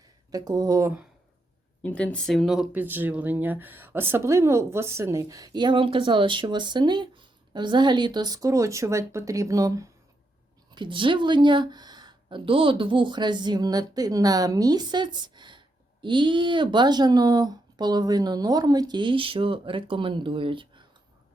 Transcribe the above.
Такого інтенсивного підживлення, особливо восени. І я вам казала, що восени взагалі-то скорочувати потрібно підживлення до двох разів на місяць і бажано половину норми тієї, що рекомендують.